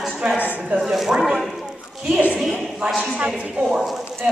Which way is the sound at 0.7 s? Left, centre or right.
Centre.